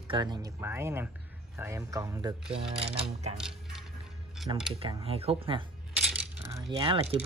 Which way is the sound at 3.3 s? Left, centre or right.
Centre.